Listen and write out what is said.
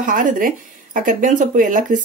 ಹಾರಿದ್ರೆ ಆ ಕರ್ಬೇವಿನ ಸೊಪ್ಪು ಎಲ್ಲ ಕ್ರಿಸ್ಪಿ.